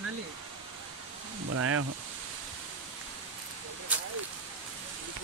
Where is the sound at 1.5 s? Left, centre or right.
Right.